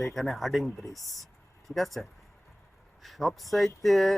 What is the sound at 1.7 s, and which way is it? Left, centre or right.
Speech, centre.